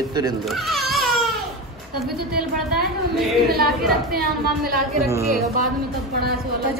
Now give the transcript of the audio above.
तभी तो तेल पड़ता है, तो हम इसको मिला के रखते हैं, हम मिला के रखे और बाद में तब पड़ा है।